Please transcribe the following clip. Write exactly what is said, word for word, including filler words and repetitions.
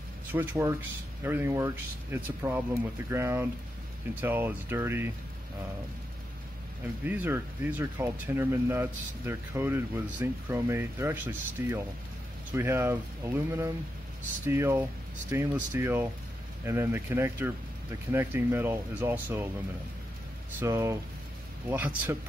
Switch works, everything works. It's a problem with the ground. You can tell it's dirty. Um, and these are these are called Tinnerman nuts. They're coated with zinc chromate. They're actually steel. So we have aluminum, steel, stainless steel, and then the connector, the connecting metal is also aluminum. So lots of